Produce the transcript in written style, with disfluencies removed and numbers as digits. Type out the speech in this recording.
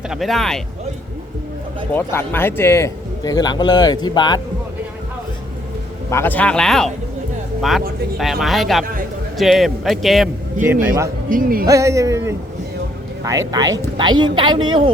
กลับไม่ได้ โบสตัดมาให้เจ เจคือหลังไปเลยที่บาส บาสกระชากแล้ว บาสแต่มาให้กับเจมส์ไอ้ยเกม เกมไหนวะ ยิงหนี เฮ้ยเฮ้ยเฮ้ยเฮ้ย ไต่ไต่ไต่ยิงไกลนี้โอ้โห